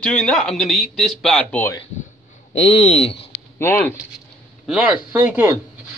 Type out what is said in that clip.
Doing that, I'm going to eat this bad boy. Mmm, nice, nice, so good.